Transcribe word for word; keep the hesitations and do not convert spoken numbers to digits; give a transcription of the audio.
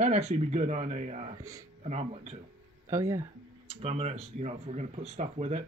That'd actually be good on a uh, an omelet too. Oh, yeah. If I'm gonna, you know, if we're gonna put stuff with it.